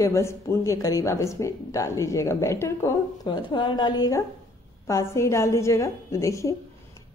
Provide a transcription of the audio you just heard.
Table spoon के करीब आप इसमें डाल दीजिएगा। बैटर को थोड़ा थोड़ा डालिएगा, पास से ही डाल दीजिएगा। तो देखिए।